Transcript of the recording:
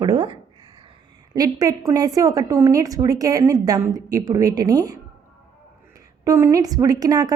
ఇప్పుడు లిడ్ పెట్టుకునేసి ఒక 2 మినిట్స్ ఉడికనిద్దాం. ఇప్పుడు వీటిని 2 మినిట్స్ ఉడికినాక.